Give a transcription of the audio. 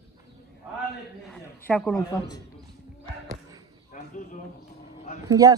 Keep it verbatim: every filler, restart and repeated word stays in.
Și acolo în față. Iar.